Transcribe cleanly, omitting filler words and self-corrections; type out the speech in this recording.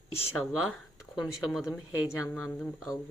İnşallah. Konuşamadım, heyecanlandım. Allah.